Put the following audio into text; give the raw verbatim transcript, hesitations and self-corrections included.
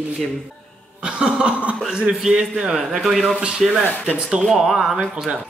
Igennem. Prøv at se det fjæs der, mand. Jeg kommer helt op fra Sjælland. Den store overarm, ikke? Prøv at se her.